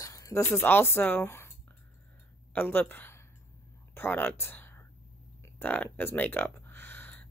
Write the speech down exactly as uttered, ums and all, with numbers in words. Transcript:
This is also a lip product that is makeup.